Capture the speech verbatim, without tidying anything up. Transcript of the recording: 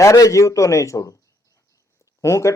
ક્યારેય જીવતો નહીં છોડું. હું.